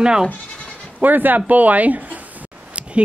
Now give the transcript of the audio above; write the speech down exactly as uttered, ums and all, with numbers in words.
No. Where's that boy? He